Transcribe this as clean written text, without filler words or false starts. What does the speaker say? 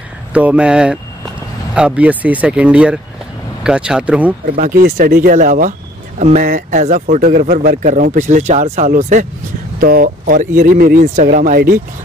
तो मैं अब BSc second year का छात्र हूँ और बाकी स्टडी के अलावा मैं as a photographer work कर रहा हूँ पिछले 4 सालों से। तो और ये रही मेरी इंस्टाग्राम आईडी।